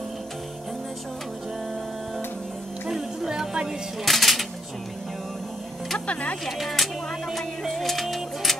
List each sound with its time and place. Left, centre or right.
2.9 s music: centre
4.0 s speech: centre
5.9 s speech: left
6.4 s speech: centre
7.3 s music: centre